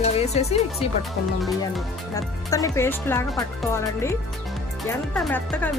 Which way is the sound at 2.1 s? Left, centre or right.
Centre.